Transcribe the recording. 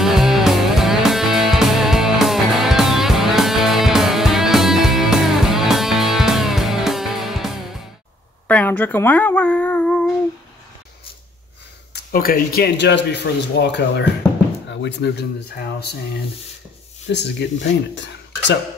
Brown chicka wow wow. Okay, you can't judge me for this wall color. We just moved into this house and this is getting painted. So.